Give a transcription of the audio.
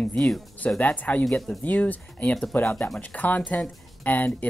View. So that's how you get the views, and you have to put out that much content. And if